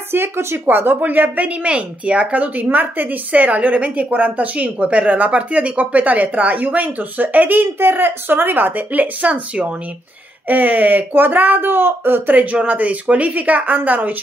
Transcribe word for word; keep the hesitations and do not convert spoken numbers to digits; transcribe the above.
Sì, eccoci qua, dopo gli avvenimenti accaduti martedì sera alle ore venti e quarantacinque per la partita di Coppa Italia tra Juventus ed Inter, sono arrivate le sanzioni. Eh, Cuadrado, eh, tre giornate di squalifica, Handanovic.